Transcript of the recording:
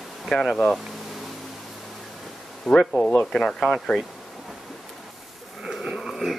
Kind of a ripple look in our concrete.